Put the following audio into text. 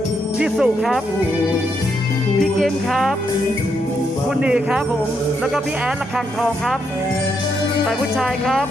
พี่สุครับ พี่กิมครับ คุณนีครับผม แล้วก็พี่แอดระฆังทองครับ ฝ่ายผู้ชายครับ